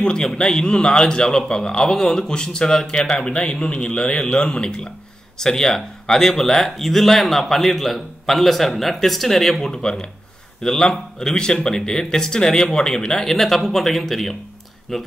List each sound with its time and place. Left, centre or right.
0.0 s speech: centre